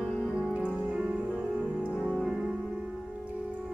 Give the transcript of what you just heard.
(no speech)